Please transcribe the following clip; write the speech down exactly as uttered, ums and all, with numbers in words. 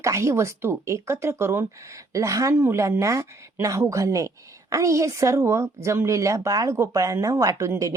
काही वस्तू एकत्र करून लहान मुलांना न्हाऊ घालणे आणि हे सर्व जमलेल्या बाळगोपाळांना वाटून देणे.